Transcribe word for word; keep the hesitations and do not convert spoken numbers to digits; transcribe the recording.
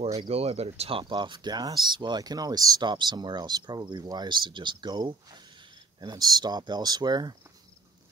Before I go, I better top off gas. Well, I can always stop somewhere else. Probably wise to just go and then stop elsewhere.